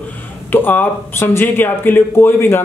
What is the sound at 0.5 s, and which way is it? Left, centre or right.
Speech, left.